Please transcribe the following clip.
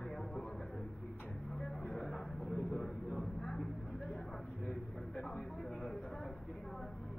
Makan.